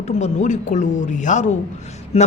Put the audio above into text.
ಕುಟುಂಬ ನೋಡಿಕೊಳ್ಳುವವರು ಯಾರು?